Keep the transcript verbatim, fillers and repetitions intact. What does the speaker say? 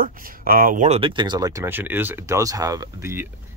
Uh, one of the big things I'd like to mention is it does have the